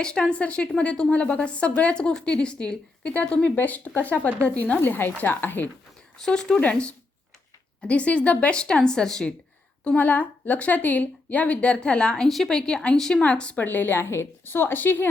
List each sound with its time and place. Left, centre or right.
0.0 s a woman's voice: centre; by 5.6 s left
6.1 s speech: centre
6.6 s a woman's voice: left
10.0 s a woman's voice: left; by 13.2 s centre
13.2 s a woman's voice: left
13.6 s a woman's voice: left